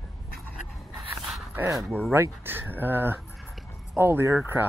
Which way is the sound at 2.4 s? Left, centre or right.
Right.